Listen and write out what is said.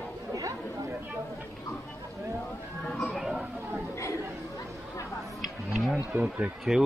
여기는 또 이제.